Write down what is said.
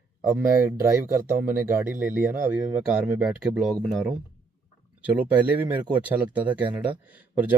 अब मैं ड्राइव करता हूँ, मैंने गाड़ी ले लिया ना, अभी भी मैं कार में बैठ के ब्लॉग बना रहा हूँ। चलो पहले भी मेरे को अच्छा लगता था कनाडा, पर जब